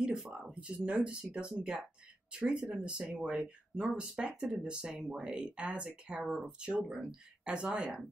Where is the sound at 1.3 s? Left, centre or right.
Centre.